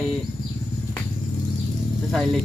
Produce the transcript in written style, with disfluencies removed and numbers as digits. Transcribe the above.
จะใส่เหล็ก